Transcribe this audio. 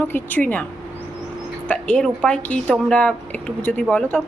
কিচ্ছুই না। তা এর উপায় কি তোমরা একটু যদি বলো তো।